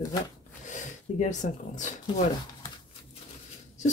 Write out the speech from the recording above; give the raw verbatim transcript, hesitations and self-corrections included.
vingt égale cinquante. Voilà. Ce